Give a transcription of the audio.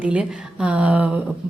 രീതിയിൽ.